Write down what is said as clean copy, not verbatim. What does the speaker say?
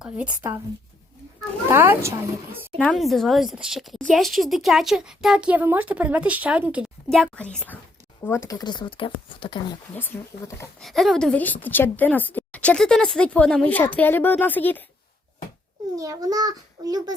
Відставимо. Та чай якийсь. Нам дозволили взяти ще крісло. Є щось дитяче? Так, є, ви можете придбати ще одне крісло. Дякую, крісло. Вот таке крісло, вот таке, вот таке, ну, як ясно, і вот таке. Зараз ми будемо вирішити, чи дитина сидить. Чи дитина сидить по одному, і що твоя любить одна сидіти? Ні, вона любить.